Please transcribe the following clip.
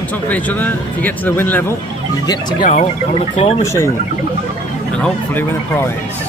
On top of each other, if you get to the win level, you get to go on the claw machine and hopefully win a prize.